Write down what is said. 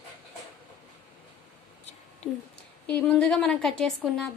ఈ ముందుగా మనం కట్ చేసుకున్న